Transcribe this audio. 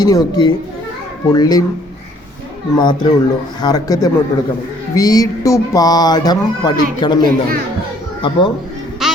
നോക്കി പുള്ളി മാത്രമേ ഉള്ളൂ, ഹർക്കത്ത് നമ്മൾ ഇട്ട് കൊടുക്കണം. വീട്ടുപാഠം പഠിക്കണം എന്നാണ്. അപ്പോൾ.